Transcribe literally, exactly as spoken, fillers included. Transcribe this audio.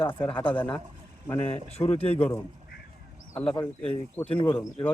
আছে আর হাঁটা যায় না, মানে শুরুতেই গরম, আল্লাহ পাক এই কঠিন গরম। এবার।